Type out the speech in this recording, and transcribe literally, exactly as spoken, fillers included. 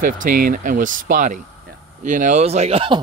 fifteen and was spotty. Yeah. You know, it was like, oh.